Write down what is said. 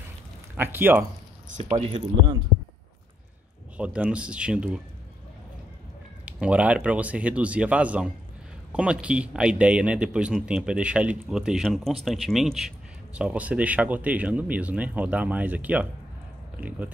Aqui, ó, você pode ir regulando, rodando, assistindo um horário para você reduzir a vazão. Como aqui a ideia, né, depois de um tempo, é deixar ele gotejando constantemente, só você deixar gotejando mesmo, né? Rodar mais aqui, ó.